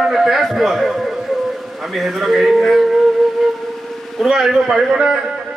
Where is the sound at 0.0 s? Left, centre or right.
Centre.